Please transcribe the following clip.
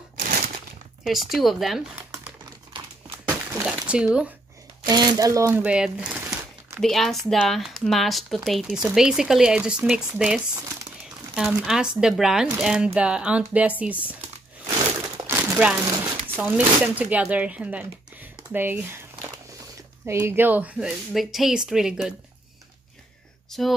Here's two of them. We got two, and along with the Asda mashed potato. So basically, I just mix this Asda brand and the Aunt Bessie's brand. So I'll mix them together, and then there you go. They taste really good. So